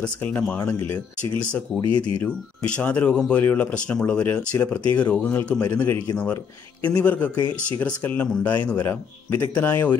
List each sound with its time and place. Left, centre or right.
0.0 s a man's voice: left
1.8 s speech: left
2.2 s a man's voice: centre
7.0 s a man's voice: centre